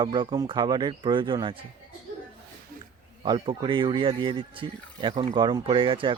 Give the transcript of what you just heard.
সব রকম খাবারের প্রয়োজন আছে। অল্প করে ইউরিয়া দিয়ে দিচ্ছি। এখন গরম পড়ে গেছে।